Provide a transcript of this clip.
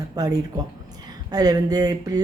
பாடியிருக்கோம். அதில் வந்து.